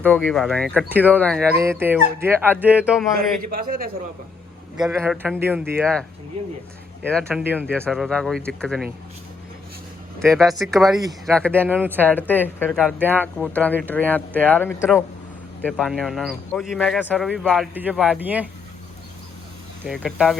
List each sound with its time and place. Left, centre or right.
0.0 s speech: centre
1.5 s speech: centre
3.5 s a man's voice: right
4.9 s speech: centre
7.1 s speech: centre
10.2 s speech: centre
10.9 s speech: centre
11.9 s speech: centre
13.2 s speech: centre
19.8 s speech: centre